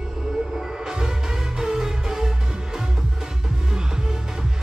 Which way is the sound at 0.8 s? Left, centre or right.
Centre.